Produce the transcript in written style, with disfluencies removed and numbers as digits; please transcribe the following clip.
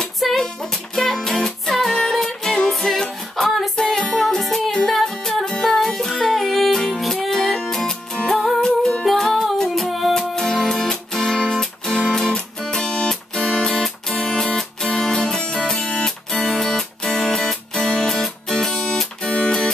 You take what you get and you turn it into. Honestly, I promise me you're never gonna find you fake it. No, no, no.